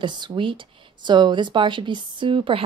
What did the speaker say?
The sweet. So this bar should be super